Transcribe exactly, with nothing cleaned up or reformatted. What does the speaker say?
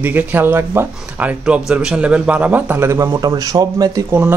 দিকে খেয়াল রাখবা আর একটু অবজারভেশন লেভেল বাড়াবা, তাহলে দেখবা মোটামুটি সব ম্যাথই কোনো না।